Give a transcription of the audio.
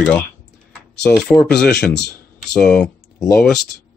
We go. So there's four positions. So lowest,